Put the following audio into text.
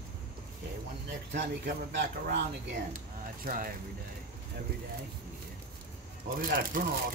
Okay, when the next time you coming back around again? I try every day. Every day? Yeah. Well, we got a funeral.